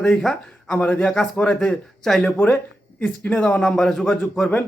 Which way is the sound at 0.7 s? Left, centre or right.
Left.